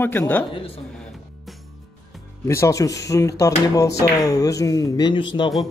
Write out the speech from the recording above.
Экен да? 50 сом. Мисалы үчүн, суусундуктарды неме болсо, өзүнүн менюсун дагы коюп.